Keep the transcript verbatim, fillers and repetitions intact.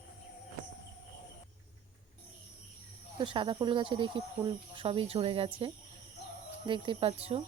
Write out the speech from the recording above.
তো সাদা ফুল গাছে দেখি ফুল সবই ঝরে গেছে, দেখতেই পাচ্ছ।